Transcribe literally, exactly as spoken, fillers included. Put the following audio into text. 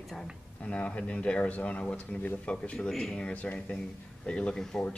Time. And now heading into Arizona, what's gonna be the focus for the team? Is there anything that you're looking forward